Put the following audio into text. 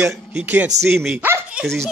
He can't see me because he's.